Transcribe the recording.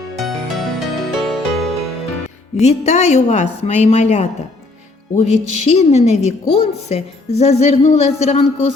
Вітаю вас, мої малята! У відчинене віконце зазирнула зранку.